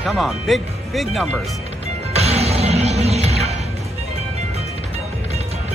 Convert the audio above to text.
Come on, big, big numbers.